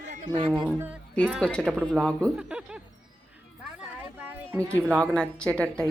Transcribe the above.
మేము తీసుకొచ్చేటప్పుడు వ్లాగు. మీకు ఈ వ్లాగ్ నచ్చేటట్టు.